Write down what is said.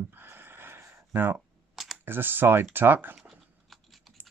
Now, there's a side tuck.